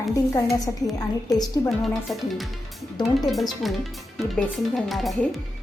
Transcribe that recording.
Binding करण्यासाठी आणि tasty बनवण्यासाठी 2 टेबलस्पून मी बेसन घालणार आहे.